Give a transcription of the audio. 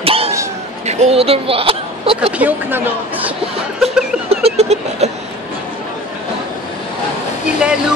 Kurwa. Taka piękna noc. Ile.